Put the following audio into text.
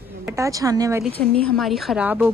आटा छानने वाली छन्नी हमारी ख़राब हो।